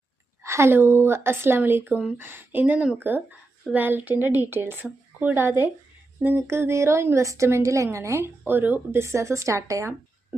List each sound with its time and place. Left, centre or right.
0.4 s a sound: right
0.7 s a woman's voice: right
1.9 s speech: centre
2.1 s a woman's voice: right
8.4 s a woman's voice: right
9.0 s speech: right